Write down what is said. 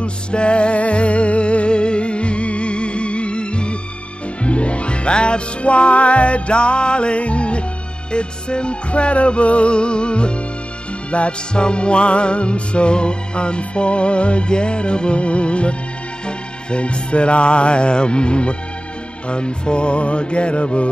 Stay. That's why, darling, it's incredible that someone so unforgettable thinks that I am unforgettable.